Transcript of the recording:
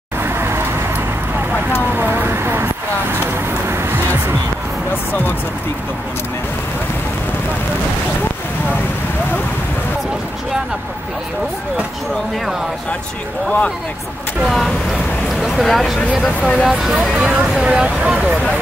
Pa da, ovo je ono to skraćeno. Ja sam samo ovak za TikTok, ono mene. Možda ću ja na papiru, pa ću onda. Znači, ovak nekako. Dostavljač, nije dostavljač, nije dostavljač i dodaj.